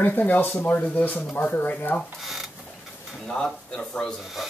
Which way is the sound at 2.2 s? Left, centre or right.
Centre.